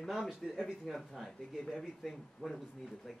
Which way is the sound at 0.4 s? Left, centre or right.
Centre.